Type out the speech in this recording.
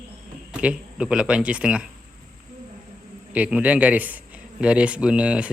Okey, 28 inci setengah. Okey, kemudian garis. Garis guna.